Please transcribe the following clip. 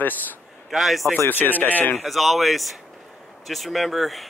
Guys, hopefully we'll see this guy soon. As always, just remember,